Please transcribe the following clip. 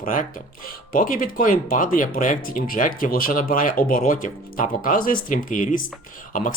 Проекту. Поки біткоін падає, проект Injective лише набирає оборотів та показує стрімкий ріст. А